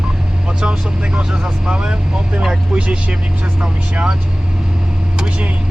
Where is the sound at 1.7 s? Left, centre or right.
Right.